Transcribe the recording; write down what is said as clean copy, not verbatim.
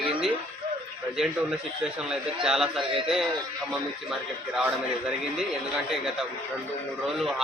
జరిగింది. ప్రజెంట్ ఉన్న సిచ్యువేషన్లో అయితే చాలా సరుకు అయితే ఖమ్మం మిర్చి మార్కెట్కి రావడం అనేది జరిగింది. ఎందుకంటే గత 2-3 రోజులు.